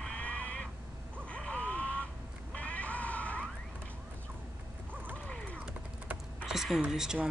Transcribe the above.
Just getting used to them.